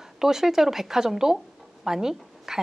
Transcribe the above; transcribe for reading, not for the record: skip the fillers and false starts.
또 실제로 백화점도 많이